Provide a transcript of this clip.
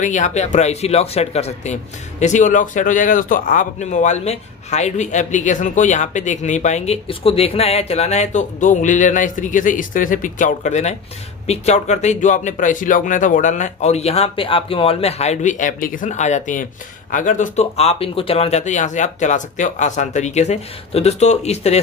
यहाँ पे आप privacy lock set कर सकते हैं। जैसे ही वो लॉक सेट हो जाएगा दोस्तों, आप अपने मोबाइल में हाइड हुई एप्लीकेशन को यहाँ पे देख नहीं पाएंगे। इसको देखना है या चलाना है तो दो उंगली लेना है इस तरीके से, इस तरह से पिक आउट कर देना है। पिक आउट करते ही जो आपने प्राइवेसी लॉक बनाया था वो डालना है और यहाँ पे आपके मोबाइल में हाइड हुई एप्लीकेशन आ जाती हैं। अगर दोस्तों आप इनको चलाना चाहते हैं यहाँ से आप चला सकते हो आसान तरीके से। तो दोस्तों इस तरह।